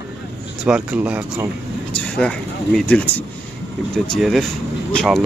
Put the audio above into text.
Tbarek Allah, aqa-wem tteffaḥ Midelt. Yebda-d yadef, إن شاء الله.